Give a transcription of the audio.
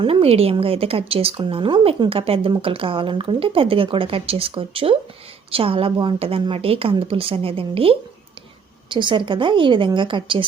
మీడియంగా అయితే కట్ చేసుకున్నాను. మీకు ఇంకా పెద్ద ముక్కలు కావాలనుకుంటే పెద్దగా కూడా కట్ చేసుకోవచ్చు. చాలా బాగుంటుంది అనమాట ఈ కంద పులుసు అనేదండి. చూసారు కదా, ఈ విధంగా కట్.